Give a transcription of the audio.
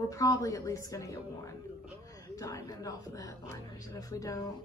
We're probably at least gonna get one diamond off of the headliners, and if we don't,